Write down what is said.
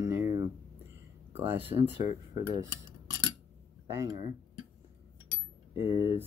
New glass insert for this banger is.